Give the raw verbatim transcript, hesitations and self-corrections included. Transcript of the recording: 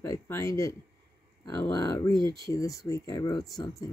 If I find it, I'll uh, read it to you this week. I wrote something.